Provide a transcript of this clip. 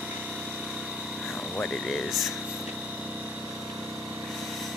I don't know what it is.